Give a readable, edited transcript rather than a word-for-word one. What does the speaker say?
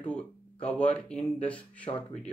To cover in this short video.